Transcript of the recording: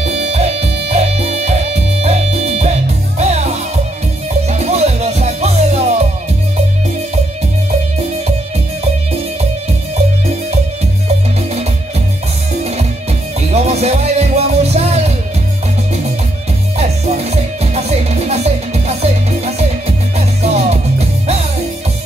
Sacúdelo, sacúdelo. ¿Y cómo se baila en Guamuchal? Eso, así, así, así, así, así, eso.